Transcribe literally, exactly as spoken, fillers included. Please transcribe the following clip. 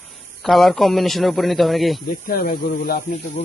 Colour কম্বিনেশনের উপরে নিতে হবে নাকি? দেখতে হবে ভাই গরুগুলো, আপনি তো গরু।